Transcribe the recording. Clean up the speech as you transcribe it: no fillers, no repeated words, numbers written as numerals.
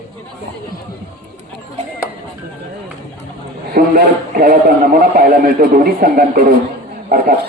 सुंदर खेळाचा नमुना पाहायला मिळतो दोन्ही संघांकडून. अर्थात.